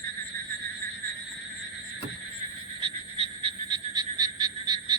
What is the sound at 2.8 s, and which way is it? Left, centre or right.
Frog, centre.